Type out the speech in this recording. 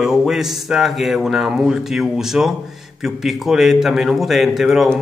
Ho questa che è una multiuso, più piccoletta, meno potente, però è un